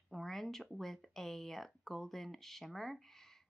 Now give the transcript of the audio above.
Orange with a golden shimmer.